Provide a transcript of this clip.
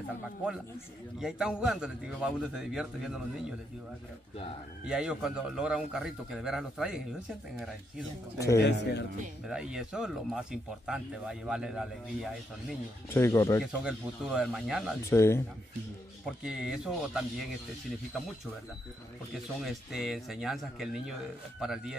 Salvacola. Y ahí están jugando, les digo, va, uno se divierte viendo a los niños, les digo. Claro. Y a ellos cuando logran un carrito que de veras los traen, ellos se sienten agradecidos. Sí. Es cierto. ¿Verdad? Y eso es lo más importante, va a llevarle la alegría a esos niños. Sí, correcto. Que son el futuro del mañana. Sí. ¿Verdad? Porque eso también significa mucho, ¿verdad? Porque son enseñanzas que el niño para el día